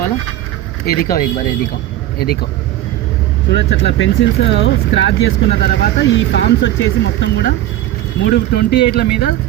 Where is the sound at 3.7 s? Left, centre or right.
Left.